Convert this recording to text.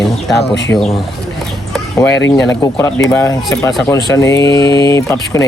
Tapos yung wiring niya nagkukurap, di ba? Sa concern ni Pops ko na.